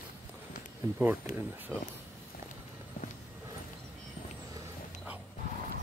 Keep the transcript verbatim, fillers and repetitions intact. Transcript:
Important, so.